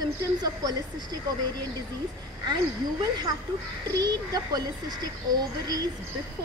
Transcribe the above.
Symptoms of polycystic ovarian disease, and you will have to treat the polycystic ovaries before.